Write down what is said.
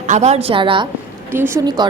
আবার যারা টিউশনি করে।